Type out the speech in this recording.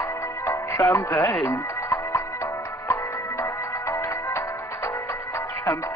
Champagne. Champagne.